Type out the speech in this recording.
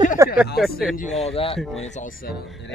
I'll send you all that when it's all set up.